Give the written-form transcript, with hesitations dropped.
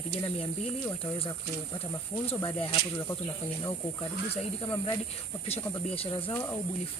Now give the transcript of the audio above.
Vijana 200 wataweza kupata mafunzo. Baada ya hapo, tutakuwa tunafanya nao kwa ukaribu zaidi kama mradi kuhakikisha kwamba biashara zao au ubunifu.